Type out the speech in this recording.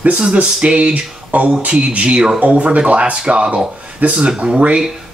This is the Stage OTG, or over the glass goggle. This is a great